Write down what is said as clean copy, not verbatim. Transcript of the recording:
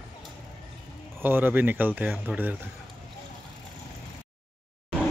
और अभी निकलते हैं हम थोड़ी देर तक।